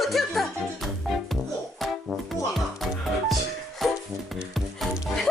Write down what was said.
튀었다. 또 간다.